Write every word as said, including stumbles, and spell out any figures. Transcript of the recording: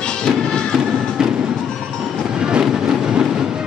(no speech)